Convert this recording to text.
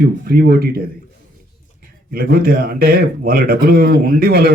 Free OTT అది. వీళ్ళకు అంటే వాళ్ళ డబ్బులు ఉండి వాళ్ళు.